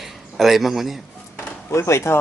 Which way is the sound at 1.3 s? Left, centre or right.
Left.